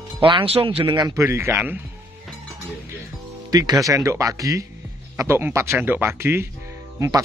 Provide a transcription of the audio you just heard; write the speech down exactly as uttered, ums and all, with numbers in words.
Langsung jenengan berikan Nggih, nggih. tiga sendok pagi atau empat sendok pagi, empat.